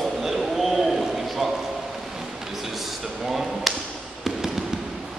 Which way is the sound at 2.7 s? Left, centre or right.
Centre.